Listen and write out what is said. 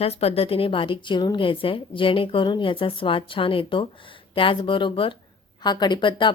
अशाच पद्धतीने बारीक चिरून घ्यायचा आहे, जेणेकरून याचा स्वाद छान येतो. त्याचबरोबर हा कढीपत्ता.